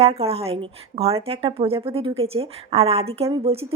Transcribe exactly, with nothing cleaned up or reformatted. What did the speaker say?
করা হয়নি। ঘরেতে একটা প্রজাপতি ঢুকেছে, আর আদিকে আমি বলছি।